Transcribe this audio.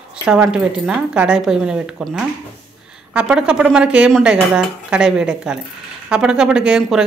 Stove అంటు పెట్టిన, కడాయి పొయ్యి మీద పెట్టుకున్నా. అప్పటికప్పుడు మనకి ఏముంటాయి కదా, కడాయి వేడెక్కాలి. అప్పటికప్పటికి ఏం కూర.